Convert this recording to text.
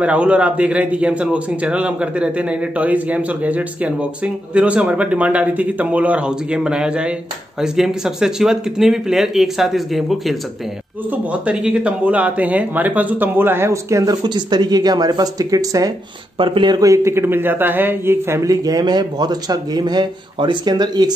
मैं राहुल और आप देख रहे हैं दी games unboxing channel. हम करते रहते हैं नए नए टॉयज, गेम्स और गैजेट्स की अनबॉक्सिंग। दिनों से हमारे पास डिमांड आ रही थी कि तंबोला और हाउजी गेम बनाया जाए और इस गेम की सबसे अच्छी बात, कितने भी प्लेयर एक साथ इस गेम को खेल सकते हैं। दोस्तों बहुत तरीके के तंबोला आते हैं। हमारे पास जो तंबोला है उसके अंदर कुछ इस तरीके के हमारे पास टिकट्स हैं। पर प्लेयर को एक टिकट मिल जाता है। ये एक फैमिली गेम है, बहुत अच्छा गेम है और इसके अंदर एक